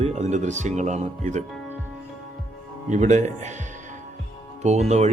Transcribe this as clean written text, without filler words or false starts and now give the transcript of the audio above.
അതിന്റെ ദൃശ്യങ്ങളാണ് ഇത്. ഇവിടെ പോകുന്ന വഴി.